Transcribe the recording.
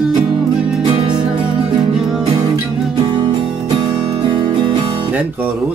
Then chorus.